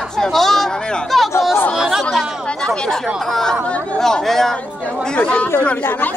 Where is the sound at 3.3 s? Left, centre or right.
Centre.